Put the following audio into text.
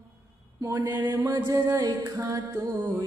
মনের মাঝে রাইখা তুই।